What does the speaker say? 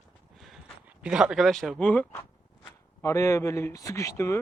Bir de arkadaşlar bu araya böyle sıkıştı mı?